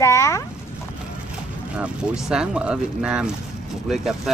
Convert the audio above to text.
Đá. Buổi sáng mà ở Việt Nam một ly cà phê.